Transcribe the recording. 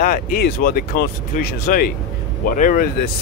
That is what the Constitution says. Whatever the